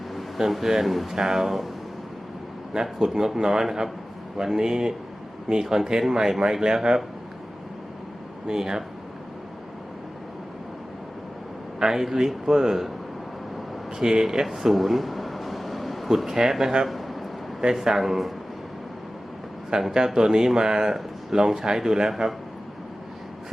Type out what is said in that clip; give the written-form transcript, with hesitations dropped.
เพื่อนๆชาว นักขุดงบน้อยนะครับ วันนี้ มีคอนเทนต์ใหม่มาอีกแล้วครับ นี่ครับ iRiver KS0 ขุดแคสนะครับ ได้สั่งเจ้าตัวนี้มาลองใช้ดูแล้วครับ